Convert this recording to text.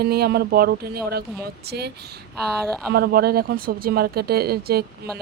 আমার বর উঠেনি, ওরা ঘুমোচ্ছে। আর আমার বরের এখন সবজি মার্কেটে যে মানে।